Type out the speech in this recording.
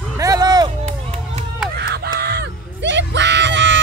¡Melo! ¡Vamos! ¡Sí puede!